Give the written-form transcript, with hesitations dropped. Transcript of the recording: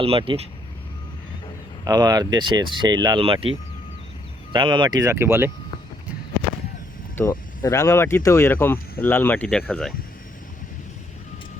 মাটির, আমার দেশের সেই লাল মাটি, রাঙামাটি যাকে বলে। তো রাঙামাটিতেও এরকম লাল মাটি দেখা যায়।